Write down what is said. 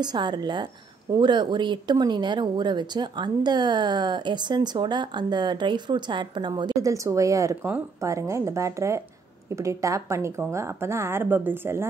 சாறில் ஒரு 8 மணி நேரம் ஊற வச்சு அந்த எசன்ஸோட அந்த dry fruits add பண்ணும்போது கூடுதல் சுவையாக இருக்கும். பாருங்கள், இந்த பேட்டரை இப்படி டேப் பண்ணிக்கோங்க. அப்போ தான் ஏர் பபிள்ஸ் எல்லாம்.